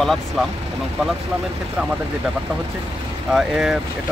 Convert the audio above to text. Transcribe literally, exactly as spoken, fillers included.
Collapse slam এবং collapse স্লামের ক্ষেত্রে আমাদের যে ব্যাপারটা হচ্ছে, এটা।